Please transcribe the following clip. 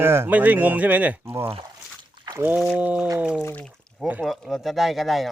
ไม่ได้งมใช่ไหมเนี่ย บ่ โอ้ พวกเราจะได้ก็ได้.